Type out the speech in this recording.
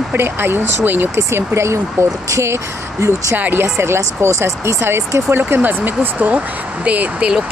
Hay un sueño, que siempre hay un por qué luchar y hacer las cosas. Y ¿sabes qué fue lo que más me gustó de lo